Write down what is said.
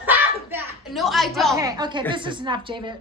No, I don't. Okay, this is enough, David.